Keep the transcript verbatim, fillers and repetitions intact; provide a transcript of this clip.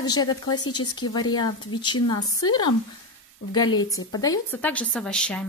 Также этот классический вариант ветчина с сыром в галете подается также с овощами.